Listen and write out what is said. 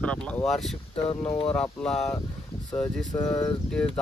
Sir आपला? वार्षिक turnover आपला सहजी सहज ते.